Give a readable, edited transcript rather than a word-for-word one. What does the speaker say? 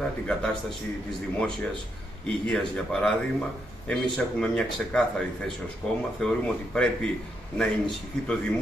Την κατάσταση της δημόσιας υγείας, για παράδειγμα. Εμείς έχουμε μια ξεκάθαρη θέση ως κόμμα. Θεωρούμε ότι πρέπει να ενισχυθεί το δημόσιο.